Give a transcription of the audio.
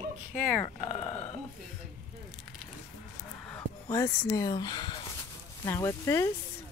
Care of. What's new? Now with this,